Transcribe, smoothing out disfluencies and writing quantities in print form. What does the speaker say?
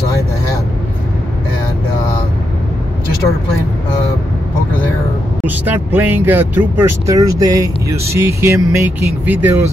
Designed the hat, and just started playing poker there. You start playing Troopers Thursday. You see him making videos.